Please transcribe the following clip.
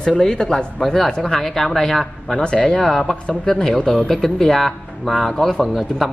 Xử lý tức là bạn thấy là sẽ có hai cái cam ở đây ha, và nó sẽ bắt sóng tín hiệu từ cái kính VR mà có cái phần trung tâm.